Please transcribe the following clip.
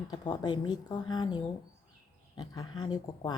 เฉพาะใบมีดก็ 5 นิ้ว นะคะ 5 นิ้วกว่า